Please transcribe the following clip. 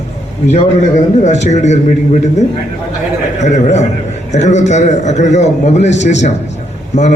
విజయవాడలోనే కదండి రాజశేఖర రెడ్డి గారి మీటింగ్ పెట్టింది, హైదరాబాద్. ఎక్కడికో అక్కడికో మొబిలైజ్ చేశాం. మన.